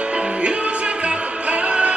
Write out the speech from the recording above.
Music got the power.